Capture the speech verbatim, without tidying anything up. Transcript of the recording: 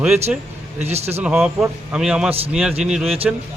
হয়েছে। রেজিস্ট্রেশন হওয়ার পর আমি আমার সিনিয়র যিনি রয়েছেন।